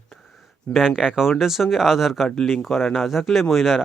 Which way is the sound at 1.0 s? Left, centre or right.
Right.